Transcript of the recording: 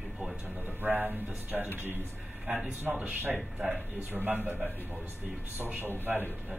People in terms of the brand, the strategies, and it's not the shape that is remembered by people, it's the social value that